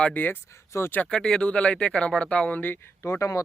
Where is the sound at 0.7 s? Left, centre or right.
Left.